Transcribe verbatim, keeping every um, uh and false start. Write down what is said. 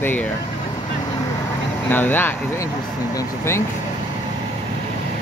There. Now that is interesting, don't you think?